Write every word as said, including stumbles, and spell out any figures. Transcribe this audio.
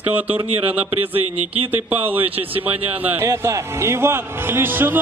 Турнира на призы Никиты Павловича Симоняна. Это Иван Клещунов.